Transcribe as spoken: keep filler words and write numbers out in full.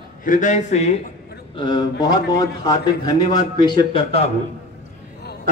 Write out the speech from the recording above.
हृदय से बहुत बहुत हार्दिक धन्यवाद प्रेषित करता हूँ।